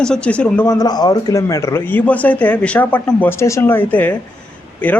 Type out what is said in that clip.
వచ్చేసి 206 కిలోమీటర్లు. ఈ బస్సు అయితే విశాఖపట్నం బస్ స్టేషన్లో అయితే.